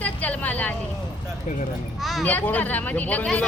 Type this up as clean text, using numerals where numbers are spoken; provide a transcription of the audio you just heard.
जन्माला आले. त्याच घरामध्ये लग्न.